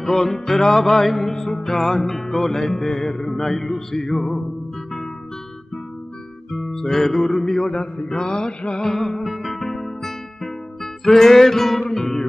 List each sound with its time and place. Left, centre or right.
0.0 s music: centre
6.5 s music: centre
8.1 s male singing: left
8.9 s music: centre
9.6 s music: centre